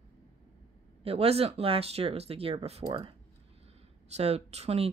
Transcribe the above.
It wasn't last year, it was the year before. So 20.